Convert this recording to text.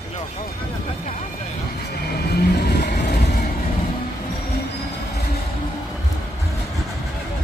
(no speech)